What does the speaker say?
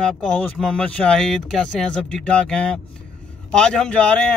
आपका होस्ट मोहम्मद शाहिद। कैसे हैं सब? ठीक ठाक हैं? आज हम जा रहे हैं।